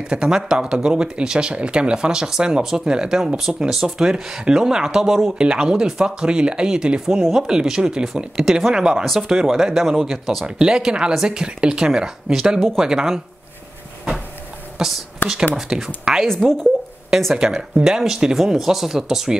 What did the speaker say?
تتمتع بتجربه الشاشة الكاملة. فأنا شخصيا مبسوط من الأداء ومبسوط من ال software اللي هم يعتبروا العمود الفقري لأي تليفون، وهم اللي بيشيلوا التليفون. التليفون عبارة عن software وأداء، ده من وجهه نظري. لكن على ذكر الكاميرا، مش ده البوكو يا جدعان؟ بس مفيش كاميرا في التليفون. عايز بوكو انسى الكاميرا، ده مش تليفون مخصص للتصوير.